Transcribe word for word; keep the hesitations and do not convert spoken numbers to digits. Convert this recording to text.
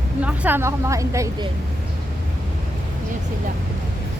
Makasama ko mga inday din. Ayan sila.